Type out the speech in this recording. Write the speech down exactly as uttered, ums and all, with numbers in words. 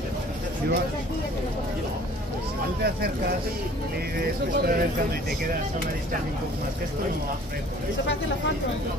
Si tú te acercas y le dices: "Me estoy acercando", y te quedas a una distancia un poco más que esto, no hay problema. Eso parece la foto.